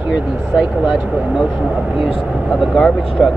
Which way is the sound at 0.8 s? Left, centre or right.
Centre.